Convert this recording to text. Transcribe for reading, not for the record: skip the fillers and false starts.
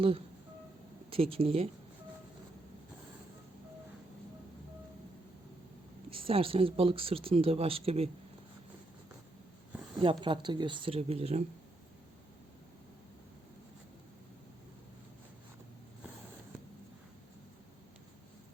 Tekniği. İsterseniz balık sırtında başka bir yaprakta gösterebilirim.